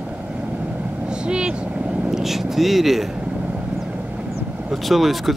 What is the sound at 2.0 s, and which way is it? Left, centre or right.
Speech, centre.